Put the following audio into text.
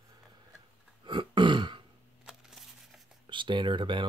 Standard Habano